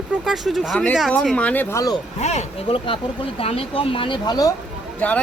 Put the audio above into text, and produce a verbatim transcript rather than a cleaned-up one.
প্রকার সুযোগ সুবিধা দামে কম আছে। মানে ভালো। হ্যাঁ, এগুলো কাপড়গুলি দামে কম মানে ভালো। যারা।